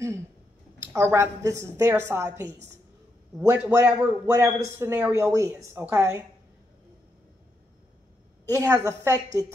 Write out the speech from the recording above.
Or rather, this is their side piece. Whatever the scenario is, okay? It has affected